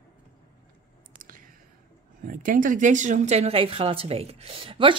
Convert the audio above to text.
Ik denk dat ik deze zo meteen nog even ga laten weken. Wat